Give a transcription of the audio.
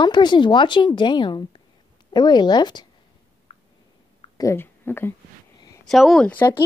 One person's watching? Damn. Everybody left? Good. Okay. Saul, Saki.